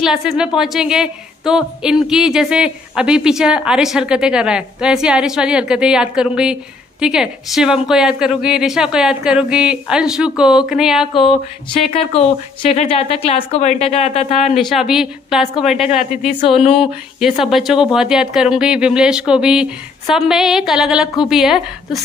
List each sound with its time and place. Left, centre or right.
0.0 s a woman's voice: centre
11.9 s speech: left
14.5 s a woman's voice: centre
16.3 s speech: left
16.8 s a woman's voice: centre